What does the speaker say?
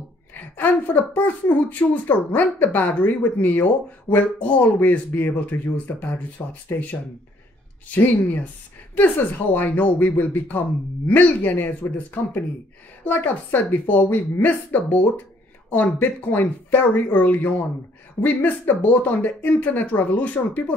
And for the person who chooses to rent the battery with NIO, will always be able to use the battery swap station. Genius. This is how I know we will become millionaires with this company. Like I've said before, we've missed the boat on Bitcoin very early on. We missed the boat on the internet revolution. People